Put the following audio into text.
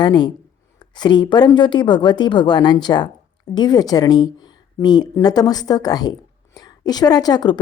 श्री परमज्योती भगवती भगवानांच्या दिव्यचरणी मी नतमस्तक आहे. ईश्वराच्या कृपे.